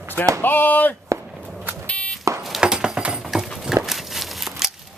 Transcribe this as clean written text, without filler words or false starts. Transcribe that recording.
Stand by.